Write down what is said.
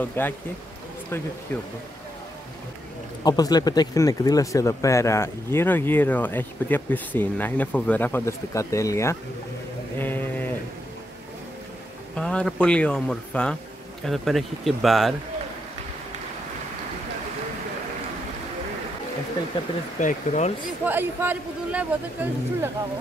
Βλογκάκι στο YouTube. Όπως βλέπετε, έχει την εκδήλωση εδώ πέρα γύρω γύρω, έχει παιδιά πισίνα, είναι φοβερά, φανταστικά, τέλεια. Πάρα πολύ όμορφα. Εδώ πέρα έχει και μπαρ. Έχει τελικά τρεις bake rolls. Η χάρη που δουλεύω, δεν σου έλεγα εγώ.